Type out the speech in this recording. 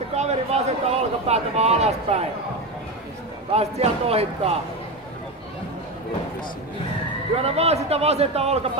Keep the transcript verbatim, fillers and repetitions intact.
Kaveri vasenta olkapäätä vaan alaspäin. Pääset sieltä ohittaa. Työnnä vaan sitä vasenta olkapäätä.